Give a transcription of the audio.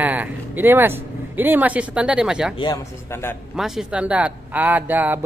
Nah, ini Mas, ini masih standar ya Mas ya? Iya, masih standar. Masih standar. Ada.